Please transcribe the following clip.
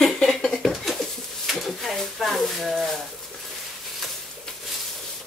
太棒了。